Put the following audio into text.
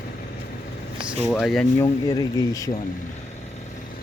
So ayan yung irrigation.